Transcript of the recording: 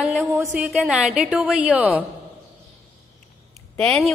हो, so you can add it over here. Then you